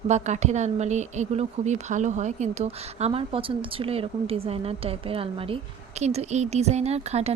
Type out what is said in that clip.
বা কাঠের আলমারি এগুলো খুবই ভালো হয়, কিন্তু আমার পছন্দ ছিল এরকম ডিজাইনার টাইপের আলমারি। কিন্তু এই ডিজাইনার খাট।